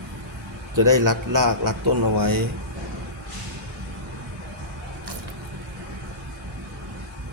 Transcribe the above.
จะได้รัดรากรัดต้นเอาไว้